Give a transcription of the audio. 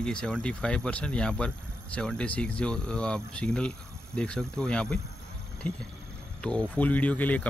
75%, यहाँ पर 76 जो आप सिग्नल देख सकते हो यहाँ पे, ठीक है। तो फुल वीडियो के लिए।